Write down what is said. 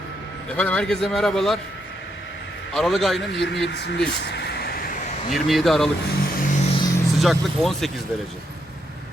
Efendim herkese merhabalar. Aralık ayının 27'sindeyiz. 27 Aralık. Sıcaklık 18 derece.